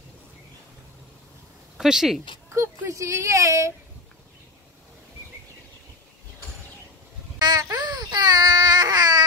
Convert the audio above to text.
খুশি? খুব খুশি।